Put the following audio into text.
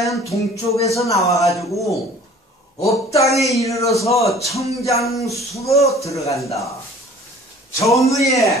동쪽에서 나와가지고 업당에 이르러서 청장수로 들어간다. 정의에.